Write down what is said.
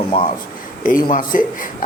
মাস। এই মাসে।